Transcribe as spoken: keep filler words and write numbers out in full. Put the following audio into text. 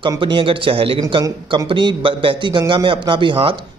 Company अगर चाहे, लेकिन कंपनी बहती गंगा में अपना भी हाथ।